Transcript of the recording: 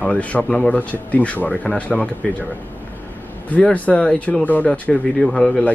আমাদের shop number হচ্ছে 312, এখানে আসলে আমাকে পেয়ে যাবেন। ভিউয়ার্স, এই ছিল মোটামুটি আজকের ভিডিও। ভালো লাগলে লাইক।